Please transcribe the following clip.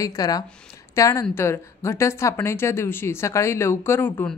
करा. त्यानंतर घटस्थापनेच्या दिवशी सकाळी लवकर उठून.